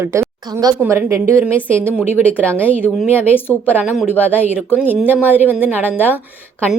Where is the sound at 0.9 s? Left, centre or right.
Right.